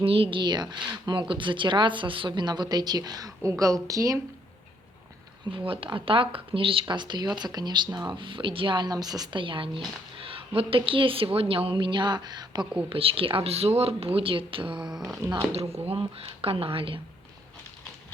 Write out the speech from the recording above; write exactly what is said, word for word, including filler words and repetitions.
Книги могут затираться, особенно вот эти уголки. Вот. А так книжечка остается, конечно, в идеальном состоянии. Вот такие сегодня у меня покупочки. Обзор будет на другом канале.